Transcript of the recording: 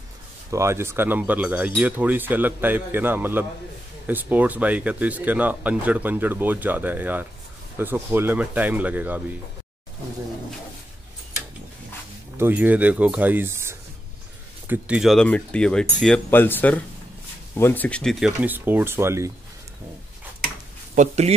तो आज इसका नंबर लगाया। ये थोड़ी सी अलग टाइप के ना, मतलब स्पोर्ट्स बाइक है, तो इसके ना अंजड़ पंजड़ बहुत ज़्यादा है यार, तो इसको खोलने में टाइम लगेगा अभी। तो ये देखो गाइस कितनी ज़्यादा मिट्टी है भाई। ये पल्सर 160 थी अपनी स्पोर्ट्स वाली, पतली।